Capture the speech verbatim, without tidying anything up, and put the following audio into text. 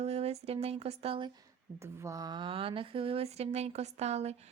Нахилились, рівненько стали. Два, нахилились, рівненько стали.